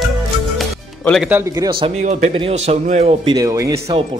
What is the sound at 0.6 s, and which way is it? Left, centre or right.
Speech, centre.